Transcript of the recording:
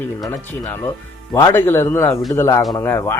நீங்கள் நினச்சிங்கனாலோ, வாடகையிலேருந்து நான் விடுதலை ஆகணுங்க.